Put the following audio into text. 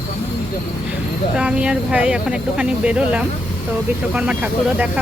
তো আমি আর ভাই এখন একটুখানি বেরোলাম, তো বিশ্বকর্মা ঠাকুরও দেখা।